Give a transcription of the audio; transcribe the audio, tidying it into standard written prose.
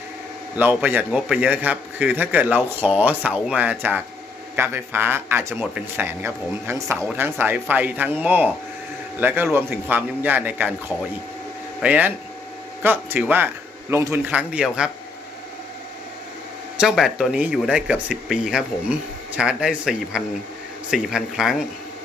เราประหยัดงบไปเยอะครับ คือถ้าเกิดเราขอเสามาจากการไฟฟ้าอาจจะหมดเป็นแสนครับผม ทั้งเสาทั้งสายไฟทั้งหม้อ และก็รวมถึงความยุ่งยากในการขออีก เพราะฉะนั้น ก็ถือว่าลงทุนครั้งเดียวครับ เจ้าแบตตัวนี้อยู่ได้เกือบ 10 ปีครับผม ชาร์จได้ 4,000 4,000 ครั้ง